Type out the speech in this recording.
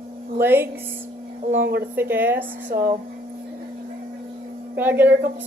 legs along with a thick ass, so gotta get her a couple.